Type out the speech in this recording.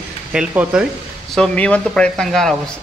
Help అవుతుంది. So మీ వంతు ప్రయత్నంగా.